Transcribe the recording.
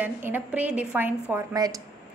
In a predefined format.